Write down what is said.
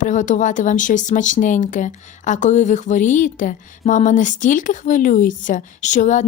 Приготувати вам щось смачненьке. А коли ви хворієте, мама настільки хвилюється, що ладна.